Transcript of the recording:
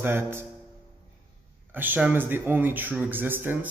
That Hashem is the only true existence.